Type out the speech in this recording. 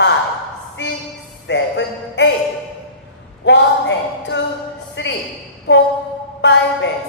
5, 6, 7, 8. 1 and 2, 3, 4, 5 and